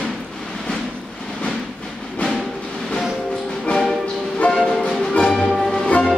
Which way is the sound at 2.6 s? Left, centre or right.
Centre.